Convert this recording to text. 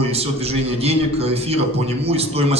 И все движение денег, эфира по нему и стоимость.